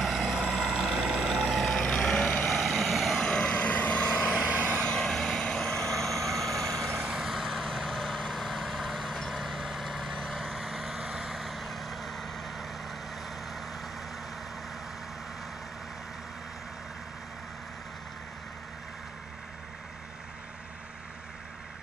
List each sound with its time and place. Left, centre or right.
0.0 s vehicle: centre
2.4 s vehicle: centre
3.2 s vehicle: centre
4.5 s vehicle: right
4.7 s vehicle: centre